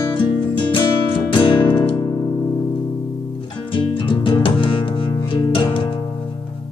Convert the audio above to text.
(no speech)